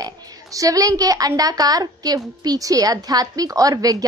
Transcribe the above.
शिवलिंग के अंडाकार के पीछे आध्यात्मिक और वैज्ञानिक।